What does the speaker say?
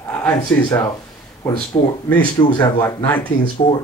I can see how when a sport, many schools have like 19 sports.